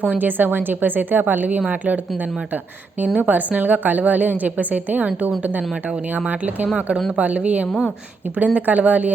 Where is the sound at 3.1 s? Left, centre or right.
Right.